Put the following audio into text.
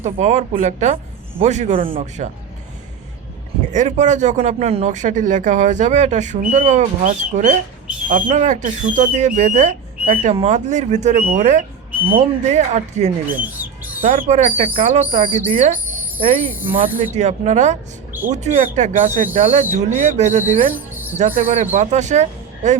Powerful একটা বশীকরণ নকশা। এরপরে যখন আপনার নকশাটি লেখা হয়ে যাবে, এটা সুন্দরভাবে ভাঁজ করে আপনারা একটা সুতো দিয়ে বেঁধে একটা মাদলির ভিতরে ভরে মোম দিয়ে আটকিয়ে নেবেন। তারপরে একটা কালো তাগি দিয়ে এই মাদলিটি আপনারা উঁচু একটা গাছের ডালে ঝুলিয়ে বেঁধে দিবেন, যাতে করে বাতাসে এই